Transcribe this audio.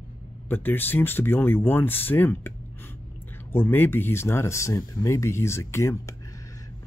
But there seems to be only one simp. Or maybe he's not a simp. Maybe he's a gimp.